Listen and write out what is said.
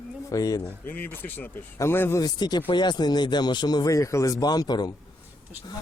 Поїде. Він мені швидше напише. А ми стільки пояснень не йдемо, що ми виїхали з бампером.